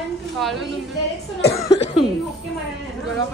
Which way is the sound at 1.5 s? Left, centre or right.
Centre.